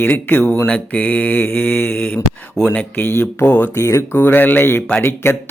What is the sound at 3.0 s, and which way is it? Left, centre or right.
Speech, left.